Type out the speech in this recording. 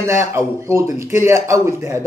أو حوض الكلية أو التهابات.